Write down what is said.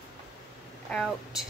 Out.